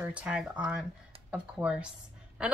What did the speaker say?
Tag on, of course.